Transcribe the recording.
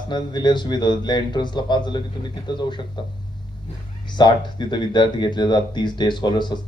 शासनाने दिलेल्या सुविधा, तिथल्या एंट्रन्सला पास झालं की तुम्ही तिथं जाऊ शकता. 60 तिथं विद्यार्थी घेतले जातात, 30 डे स्कॉलर्स.